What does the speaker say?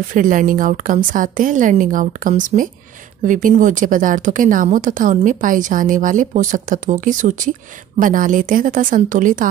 फिर learning outcomes आते हैं। लर्निंग आउटकम्स में विभिन्न भोज्य पदार्थों के नामों तथा उनमें पाए जाने वाले पोषक तत्वों की सूची बना लेते हैं तथा संतुलित।